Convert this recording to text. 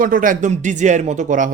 কন্ট্রোলটা একদম ডিজিআই এর মতো করা।